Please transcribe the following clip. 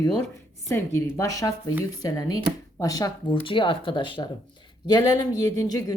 Sevgili Başak ve yükseleni Başak Burcu arkadaşlarım. Gelelim 7. gün.